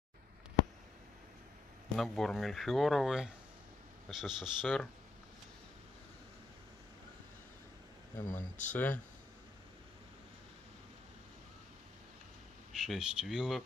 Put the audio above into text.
Набор мельхиоровый, СССР, МНЦ, 6 вилок.